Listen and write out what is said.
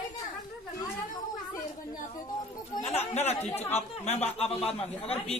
ना ना ना ना, ठीक है, आप बात मान ली। अगर।